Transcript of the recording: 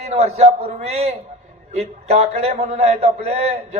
3 वर्षापूर्वी काकडे म्हणून आहेत आपले.